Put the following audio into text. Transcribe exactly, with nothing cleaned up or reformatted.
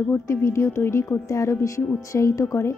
পরবর্তী ভিডিও তৈরি করতে আরও বেশি উৎসাহিত করে।